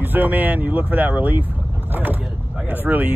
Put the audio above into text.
You zoom in, you look for that relief. I gotta get it. It's really